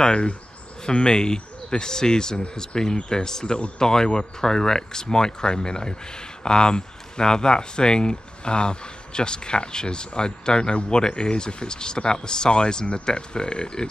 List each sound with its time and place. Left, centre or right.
0.0 s speech: left